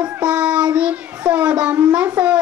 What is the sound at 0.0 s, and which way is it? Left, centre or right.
Child singing, centre.